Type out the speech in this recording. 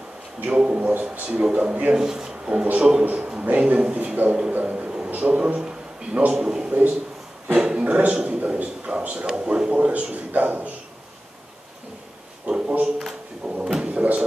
Yo, como he sido también con vosotros, me he identificado totalmente con vosotros, no os preocupéis, que resucitaréis. Claro, serán cuerpos resucitados. Cuerpos que, como nos dice la